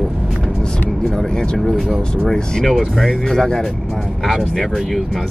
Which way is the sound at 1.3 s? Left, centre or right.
Left.